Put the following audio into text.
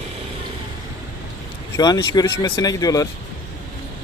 Şu an iş görüşmesine gidiyorlar.